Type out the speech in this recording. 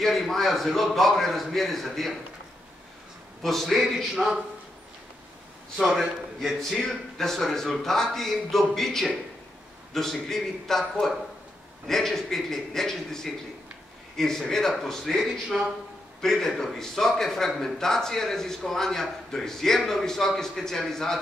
Kjer imajo zelo dobre razmere za delo. Posledično je cilj, da so rezultati in dobiček dosegljivi takoj, ne čez 5 let, ne čez 10 let. In seveda posledično pride do visoke fragmentacije raziskovanja, do izjemno visoke specializacije.